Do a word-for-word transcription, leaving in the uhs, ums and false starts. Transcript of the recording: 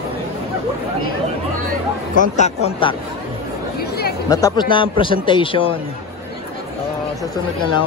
Contact, contact. Natapos na ang presentation. Uh, sa sunod na lang.